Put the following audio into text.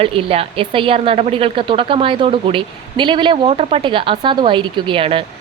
ഇല്ല. SIR നടപടികൾക്ക് തുടക്കമായതോടുകൂടി നിലവിലെ വോട്ടർ പട്ടിക അസാധുവായിരിക്കുകയാണ്.